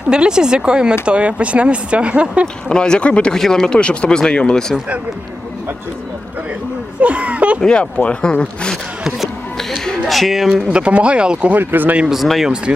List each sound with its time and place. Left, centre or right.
0.1 s speech: centre
2.6 s speech: centre
3.3 s speech: centre
7.0 s speech: right
7.6 s speech: centre
9.0 s speech: centre
9.6 s music: centre
10.1 s speech: centre
10.5 s speech: centre
11.5 s speech: right
12.0 s speech: centre